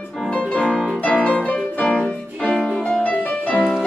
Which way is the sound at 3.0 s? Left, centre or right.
Left.